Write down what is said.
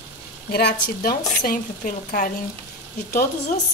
Gratidão sempre pelo carinho de todos vocês.